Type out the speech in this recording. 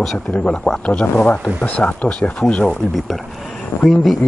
7,4. Ho già provato in passato, si è fuso il beeper. Quindi gli